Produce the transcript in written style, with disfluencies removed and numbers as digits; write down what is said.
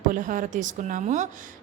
పులిహోర తీసుకున్నాము.